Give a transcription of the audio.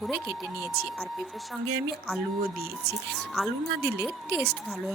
করে কেটে নিয়েছি। আর পেঁপের সঙ্গে আমি আলুও দিয়েছি। আলু না দিলে টেস্ট ভালো।